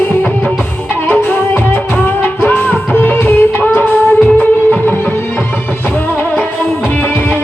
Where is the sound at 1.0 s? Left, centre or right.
Left.